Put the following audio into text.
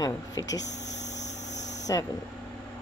No, 57.